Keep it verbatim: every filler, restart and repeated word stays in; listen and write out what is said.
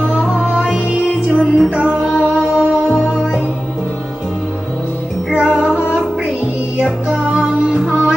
จนตาย รักเปรียบกังหัน